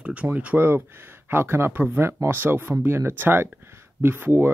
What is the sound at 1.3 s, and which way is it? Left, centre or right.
Speech, right.